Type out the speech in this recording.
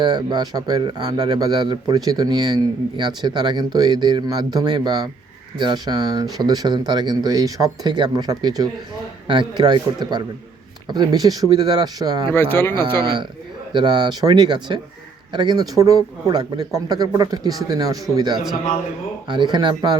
বা শপের আন্ডারে বা যারা পরিচিত নিয়ে আছে, তারা কিন্তু এদের মাধ্যমে বা যারা সদস্য আছেন তারা কিন্তু এই শপ থেকে আপনারা সব কিছু ক্রয় করতে পারবেন। আপনাদের বিশেষ সুবিধা, যারা সৈনিক আছে এরা কিন্তু ছোটো প্রোডাক্ট মানে কম টাকার প্রোডাক্ট কিস্তিতে নেওয়ার সুবিধা আছে। আর এখানে আপনার।